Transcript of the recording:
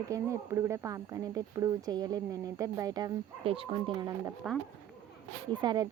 ఎప్పుడు కూడా పాప్కార్న్ అయితే ఎప్పుడు చేయలేదు నేనైతే, బయట తెచ్చుకొని తినడం తప్ప. ఈసారి అయితే.